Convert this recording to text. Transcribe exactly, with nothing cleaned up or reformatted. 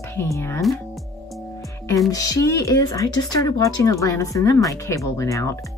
Pan. And she is, I just started watching Atlantis and then my cable went out.